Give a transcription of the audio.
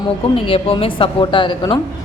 அம்முக்கும் நீங்கள் எப்போவுமே சப்போர்ட்டாக இருக்கணும்.